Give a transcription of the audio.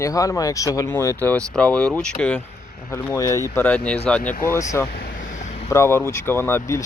Гальма, якщо гальмуєте ось правою ручкою, гальмує і переднє, і заднє колесо. Права ручка, вона більш